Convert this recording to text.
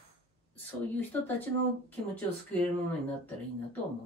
そういう人たちの気持ちを救えるものになったらいいなと思う。